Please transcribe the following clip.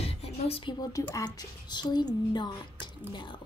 that most people do actually not know.